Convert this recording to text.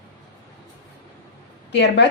ત્યારબાદ.